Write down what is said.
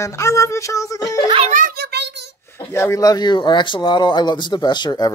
I love you, Charles Xavier. I love you, baby. Yeah, we love you. Our axolotl. I love this is the best shirt ever.